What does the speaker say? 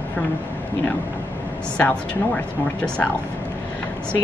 From, you know, south to north, north to south.